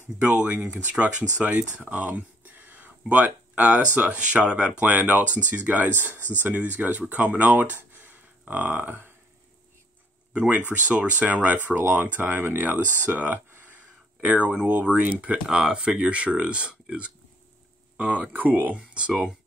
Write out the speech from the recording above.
Building and construction site. But that's a shot I've had planned out since I knew these guys were coming out. Been waiting for Silver Samurai for a long time, and yeah, this Arrow and Wolverine figure sure is cool. So.